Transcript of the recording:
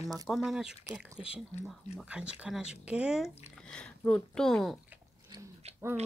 엄마 껌 하나 줄게. 그 대신 엄마 간식 하나 줄게. 로또.